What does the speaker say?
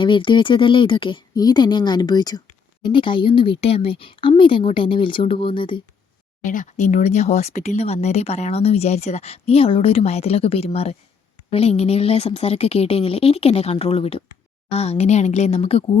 വരുത്തി വെച്ചതല്ലേ ഇതൊക്കെ, നീ തന്നെ അങ്ങ് അനുഭവിച്ചു. എന്റെ കൈയൊന്ന് വിട്ടേ അമ്മേ. അമ്മ ഇതെങ്ങോട്ട് എന്നെ വലിച്ചുകൊണ്ട് പോകുന്നത്? എടാ, നിന്നോട് ഞാൻ ഹോസ്പിറ്റലിൽ നിന്ന് വന്നേരെ പറയണമെന്ന് വിചാരിച്ചതാ. നീ അവളോടൊരു മയത്തിലൊക്കെ പെരുമാറ്. ഇവളെ ഇങ്ങനെയുള്ള സംസാരമൊക്കെ കേട്ട് കഴിഞ്ഞാൽ എനിക്ക് എന്റെ കൺട്രോൾ വിടും. ആ, അങ്ങനെയാണെങ്കിൽ നമുക്ക്.